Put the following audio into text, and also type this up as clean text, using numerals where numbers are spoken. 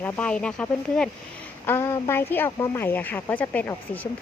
ละใบนะคะเพื่อนๆใบที่ออกมาใหม่อะค่ะ ก็จะเป็นออกสีชม